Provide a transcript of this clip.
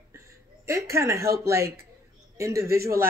It kind of helped like individualize.